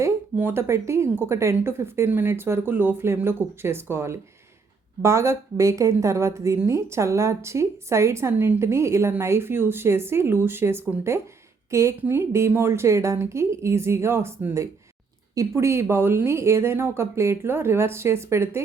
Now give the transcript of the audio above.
మూత పెట్టి ఇంకొక 10 to 15 minutes వరకు లో ఫ్లేమ్లో కుక్ చేసుకోవాలి. బాగా బేక్ అయిన తర్వాత దీన్ని చల్లార్చి సైడ్స్ అన్నింటినీ ఇలా నైఫ్ యూస్ చేసి లూజ్ చేసుకుంటే కేక్ని డీమోల్డ్ చేయడానికి ఈజీగా వస్తుంది. ఇప్పుడు ఈ బౌల్ని ఏదైనా ఒక ప్లేట్లో రివర్స్ చేసి పెడితే.